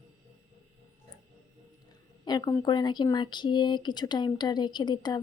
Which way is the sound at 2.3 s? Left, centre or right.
Centre.